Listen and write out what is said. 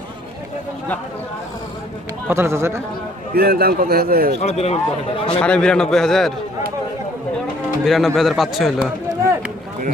কত হলো চাচা এটা? দাম কত? 92,500। 92,500 হলো।